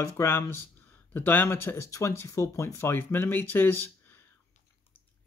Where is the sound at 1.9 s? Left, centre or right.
Left.